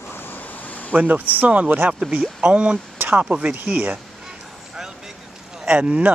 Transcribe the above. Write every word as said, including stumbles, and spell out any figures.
When the sun would have to be on top of it here and not.